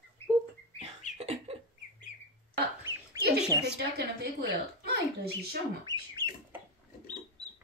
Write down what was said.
Boop. Duck. You're just a big duck in a big world. Mine loves you so much.